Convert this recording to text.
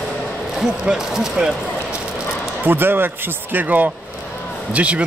Kupę, kupę pudełek, wszystkiego. Dzieci będą.